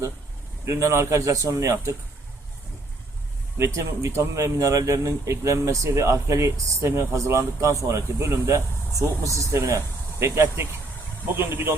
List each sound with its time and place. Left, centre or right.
0.6 s speech: right
3.6 s speech: right